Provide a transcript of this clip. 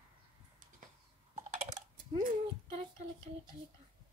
Lecker, lecker, lecker, lecker, lecker.